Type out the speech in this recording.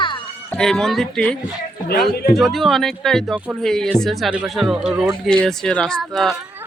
এই মন্দিরটি যদিও অনেকটাই দখল হয়ে গেছে, চারিপাশে রোড গিয়েছে, রাস্তা।